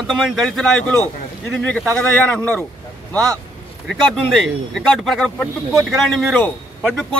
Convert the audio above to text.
కొంతమంది దళిత నాయకులు ఇది మీకు తగదయ్యా అని అంటున్నారు. మా రికార్డు ఉంది, రికార్డు ప్రకారం పబ్లిక్ కోర్టుకి రండి. మీరు పబ్లిక్.